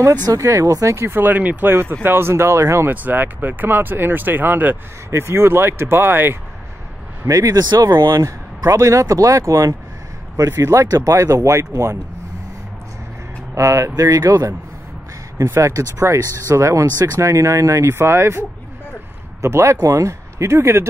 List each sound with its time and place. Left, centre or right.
0.1 s speech: right
1.3 s speech: right
1.7 s speech: right
2.9 s speech: right
5.1 s speech: right
7.2 s speech: right
13.6 s speech: right
15.3 s speech: right
19.4 s speech: right